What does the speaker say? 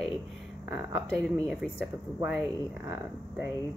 They updated me every step of the way. They